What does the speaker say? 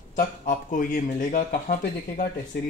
तक आपको ये मिलेगा। कहाँ पे दिखेगा? टेसेरी।